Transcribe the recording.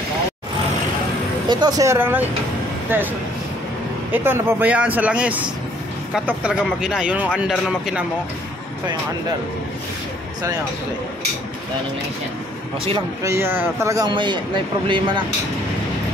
Ito sir, ito napabayaan sa langis. Katok talaga makina. Yun yung under na makina mo. Ito yung under. Saan yun? Sige. Wala nang langis yan. O sige lang, kaya talagang may problema na.